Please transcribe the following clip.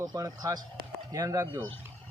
પણ ખાસ ધ્યાન રાખજો.